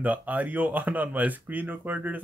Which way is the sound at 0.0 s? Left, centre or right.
Right.